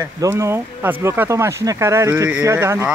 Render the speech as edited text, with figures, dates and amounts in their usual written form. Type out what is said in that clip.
Domnul, ați blocat o mașină care are certificat de handicap.